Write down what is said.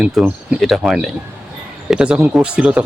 কিন্তু এটা হয় নাই। এটা যখন করছিল তখন।